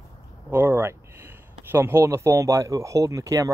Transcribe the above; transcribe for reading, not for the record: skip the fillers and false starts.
Alright, so I'm holding the phone by holding the camera.